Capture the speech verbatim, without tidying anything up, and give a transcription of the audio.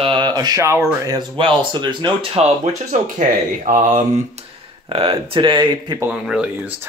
Uh, a shower as well, so there's no tub, which is okay. Um, uh, today, people don't really use tubs.